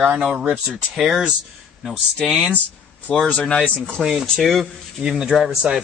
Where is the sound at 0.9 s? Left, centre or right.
Centre.